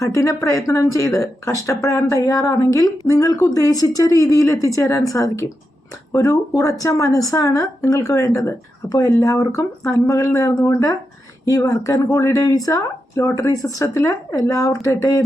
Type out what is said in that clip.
കഠിന പ്രയത്നം ചെയ്ത് കഷ്ടപ്പെടാൻ തയ്യാറാണെങ്കിൽ നിങ്ങൾക്ക് ഉദ്ദേശിച്ച രീതിയിൽ എത്തിച്ചേരാൻ സാധിക്കും. ഒരു ഉറച്ച മനസ്സാണ് നിങ്ങൾക്ക് വേണ്ടത്. അപ്പോൾ എല്ലാവർക്കും നന്മകൾ നേർന്നുകൊണ്ട് ഈ work and holiday visa lottery സിസ്റ്റത്തിൽ എല്ലാവർക്കും.